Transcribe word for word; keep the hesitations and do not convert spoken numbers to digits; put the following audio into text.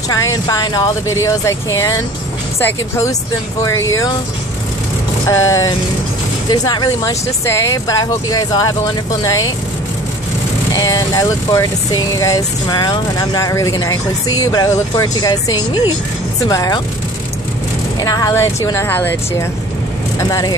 Try and find all the videos I can so I can post them for you. Um, there's not really much to say, but I hope you guys all have a wonderful night. And I look forward to seeing you guys tomorrow. And I'm not really gonna actually see you, but I look forward to you guys seeing me tomorrow. And I'll holla at you when I holla at you. I'm outta here.